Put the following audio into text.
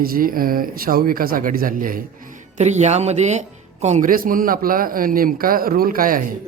जी शाहू विकास आघाडी झाली आहे, तर यामध्ये काँग्रेस म्हणून आपला नेमका रोल काय आहे?